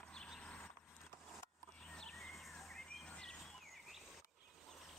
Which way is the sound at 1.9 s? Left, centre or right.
Centre.